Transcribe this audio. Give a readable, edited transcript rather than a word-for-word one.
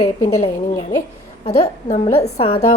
ക്രേപ്പിന്റെ lining ആണ്. അത് നമ്മൾ സാധാ.